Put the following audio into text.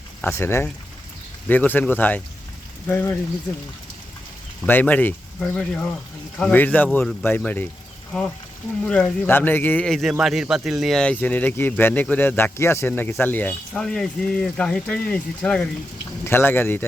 আছে না? বিয়ে করছেন কোথায়? বাইমারি, মির্জাপুর। বাইমারি? বাইমারি, হ্যাঁ। মির্জাপুর বাইমারি। হ্যাঁ, কুমুরা। তা আপনি কি এই যে মাটির পাতিল নিয়ে আইছেন, এটা কি ভ্যানে করে ধাক্কি আসেন নাকি চালিয়ে? চালিয়ে আইছি, দাহি টানিয়ে নিয়েছি, ঠেলা গাড়ি। ঠেলা গাড়ি।